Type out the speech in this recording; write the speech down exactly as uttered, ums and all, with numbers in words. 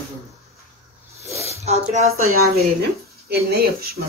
Biraz da yağ verelim. Eline yapışmasın.